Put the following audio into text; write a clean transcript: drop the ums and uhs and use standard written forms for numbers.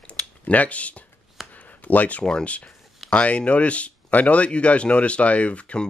Next, Lightsworns. I know that you guys noticed I've